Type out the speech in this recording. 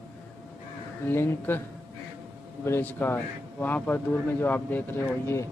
Link bridge का। वहाँ पर दूर में जो आप देख रहे हो ये।